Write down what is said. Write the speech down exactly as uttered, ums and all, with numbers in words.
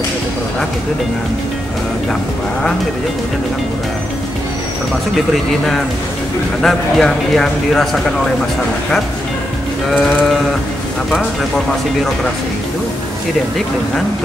Satu produk itu dengan eh, gampang gitu ya, kemudian dengan murah, termasuk di perizinan, karena yang yang dirasakan oleh masyarakat eh, apa reformasi birokrasi itu identik dengan.